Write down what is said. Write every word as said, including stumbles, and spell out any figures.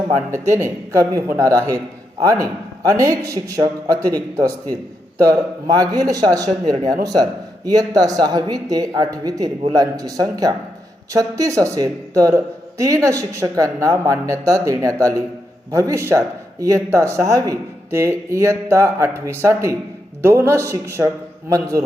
मान्यतेने कमी होणार आहेत आणि अनेक शिक्षक अतिरिक्त असतील. तर मागील शासन निर्णयानुसार इयत्ता सहावी ते आठवीतील मुलांची संख्या छत्तीस असेल तर तीन शिक्षकांना मान्यता देण्यात आली. भविष्यात इयत्ता सहावी ते इयत्ता आठवीसाठी दोनच शिक्षक मंजूर.